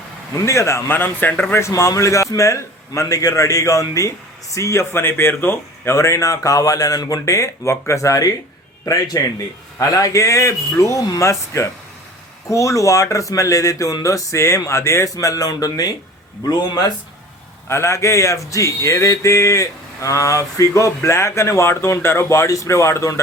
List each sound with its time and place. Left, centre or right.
0.4 s speech: left
0.9 s a man's voice: left
1.6 s a man's voice: left
15.1 s speech: left
17.7 s speech: left